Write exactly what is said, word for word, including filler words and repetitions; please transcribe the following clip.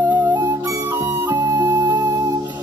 (no speech)